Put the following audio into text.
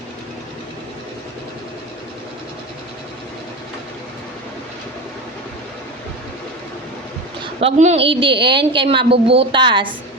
Huwag mong idiin kay mabubutas.